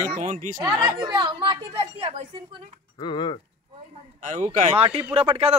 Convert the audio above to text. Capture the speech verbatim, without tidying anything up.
कौन बीस में माटी फेंक दिया भैंसिन को नहीं। अरे वो का माटी पूरा पटका।